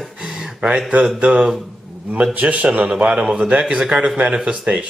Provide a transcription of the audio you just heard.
Right? The Magician on the bottom of the deck is a card of manifestation.